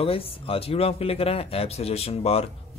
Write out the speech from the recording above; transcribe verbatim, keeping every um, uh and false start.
Guys, आज की video आपके लेकर आए हैं ऐप सजेशन बार।